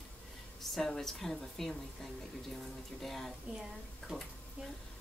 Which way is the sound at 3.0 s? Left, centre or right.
Centre.